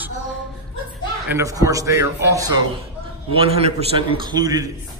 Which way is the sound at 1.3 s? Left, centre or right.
Centre.